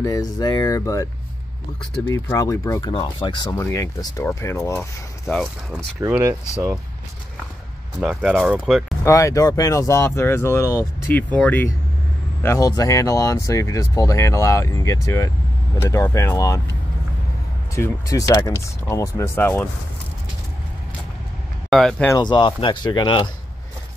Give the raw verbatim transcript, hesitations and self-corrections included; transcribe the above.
Is there, but looks to be probably broken off, like someone yanked this door panel off without unscrewing it. So knock that out real quick. All right, door panel's off. There is a little T forty that holds the handle on, so if you just pull the handle out, you can get to it with the door panel on. Two, two seconds, almost missed that one. All right, panel's off. Next, you're gonna